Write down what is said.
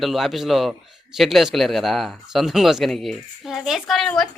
ఆఫీసులో షర్ట్లు వేసుకోలేరు కదా సొంతంగా కోసుకనికి. వేసుకోవాలని ఓపిక.